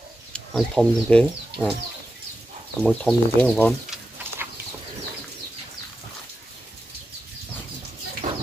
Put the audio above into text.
ហើយធំជាងគេបាទមួយធំជាងគេបងប្អូន។